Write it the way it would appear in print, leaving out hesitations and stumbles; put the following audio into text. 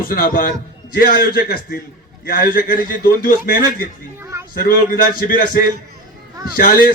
आभार. जे आयोजक असतील, या आयोजकांनी जी 2 दिवस मेहनत घेतली, सर्व निदान शिबिर असेल, शालेय.